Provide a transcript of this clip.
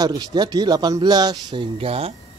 Harusnya di 18, sehingga